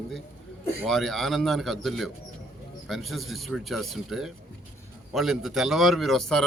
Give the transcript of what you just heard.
వారి ఆనందానికి అద్దులు లేవు. పెన్షన్స్ డిస్ట్రిబ్యూట్ చేస్తుంటే వాళ్ళు ఇంత తెల్లవారు మీరు వస్తారా?